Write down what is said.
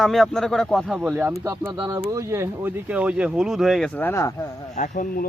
আমি আপনার করে কথা বলি, আমি তো আপনার দাঁড়াবো ওই যে ওইদিকে ওই যে হলুদ হয়ে গেছে, তাই না? হ্যাঁ। এখন মূলত।